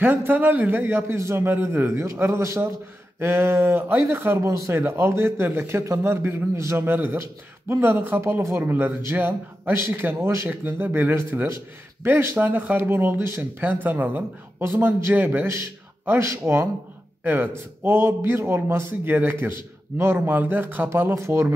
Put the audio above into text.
Pentanal ile yapı izomeridir diyor. Arkadaşlar aynı karbon sayılı aldehitlerle ketonlar birbirinin izomeridir. Bunların kapalı formülleri CN, H2O şeklinde belirtilir. 5 tane karbon olduğu için pentanalın o zaman C5, H10, evet O1 olması gerekir. Normalde kapalı formül.